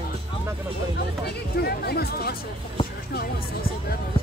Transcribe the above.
I'm not gonna play nobody. Dude, all my stocks are fucking trash now. I want to sell so bad, but I just.